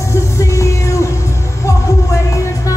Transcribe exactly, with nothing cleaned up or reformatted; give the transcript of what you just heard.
To see you walk away.